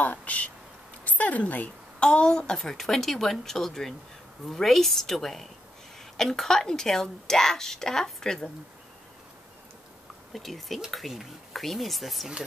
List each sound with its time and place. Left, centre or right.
0.0 s speech: left
1.0 s a sound: left
2.0 s a woman's voice: centre
10.3 s speech: centre